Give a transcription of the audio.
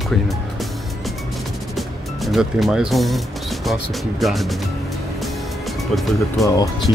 Aí, né? Ainda tem mais um espaço aqui, garden. Você pode fazer a tua hortinha.